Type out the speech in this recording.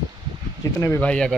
जितने भी भाई अगर।